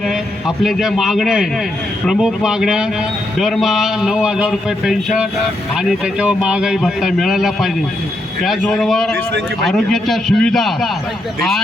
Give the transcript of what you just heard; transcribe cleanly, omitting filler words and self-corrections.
आपले ज्या मागण्या आहे, प्रमुख मागण्या, दरमहा 9,000 रुपये पेन्शन आणि त्याच्यावर महागाई भत्ता मिळाला पाहिजे. त्याचबरोबर आरोग्याच्या सुविधा.